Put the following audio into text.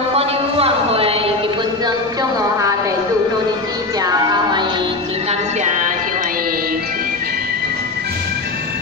管理委员会以及本庄众罗下地主兄弟姐，欢迎，真感谢，真欢迎。